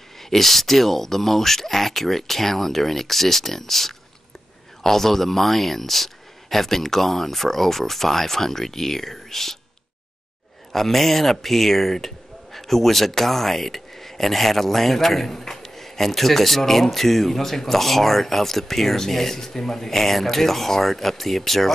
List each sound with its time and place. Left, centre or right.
0.2 s speech: centre
10.7 s speech: centre